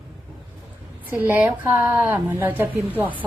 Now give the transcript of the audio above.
เสร็จแล้วค่ะ เหมือนเราจะพิมพ์ตัวอักษ